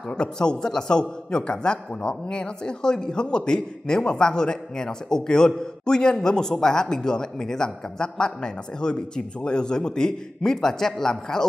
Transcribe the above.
Nó đập sâu rất là sâu, nhưng mà cảm giác của nó nghe nó sẽ hơi bị hững một tí, nếu mà vang hơn đấy nghe nó sẽ ok hơn. Tuy nhiên với một số bài hát bình thường ấy, mình thấy rằng cảm giác bass này nó sẽ hơi bị chìm xuống lại ở dưới một tí, mid và treble làm khá là.